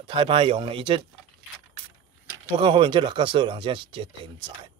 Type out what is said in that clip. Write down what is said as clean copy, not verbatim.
太歹用了，伊这，我感觉发明这六角锁的人真是一个天才。